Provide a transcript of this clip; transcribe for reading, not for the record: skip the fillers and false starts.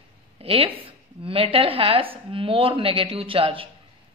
If metal has more negative charge.